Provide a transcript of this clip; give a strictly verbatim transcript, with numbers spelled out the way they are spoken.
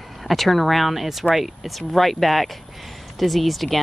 I turn around, it's right, it's right back diseased again.